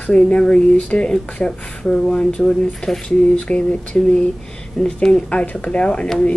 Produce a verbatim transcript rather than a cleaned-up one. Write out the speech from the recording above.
Actually never used it except for when Jordan's Tattoos gave it to me, and the thing I took it out, I never